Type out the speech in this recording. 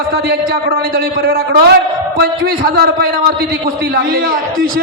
असतात यांच्याकडून आणि दळवी परिवाराकडून 25,000 रुपये इनामावरती ती कुस्ती लागलेली आहे. अतिशय.